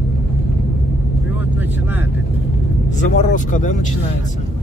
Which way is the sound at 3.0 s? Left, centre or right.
Left.